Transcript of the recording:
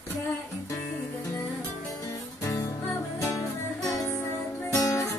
Kaibigan na. Mabalik lahat sa tuwing.